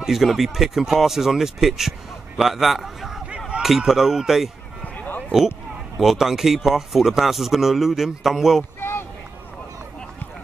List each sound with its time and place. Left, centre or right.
0.0 s speech: centre
4.8 s a sound: left
5.9 s speech: centre